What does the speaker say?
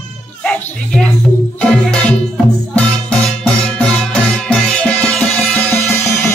ए, ठीक है।